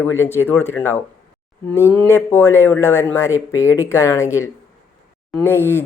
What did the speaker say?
ആനുകൂല്യം ചെയ്തു കൊടുത്തിട്ടുണ്ടാവും. നിന്നെ പോലെയുള്ളവന്മാരെ പേടിക്കാനാണെങ്കിൽ നിന്നെ ഈ.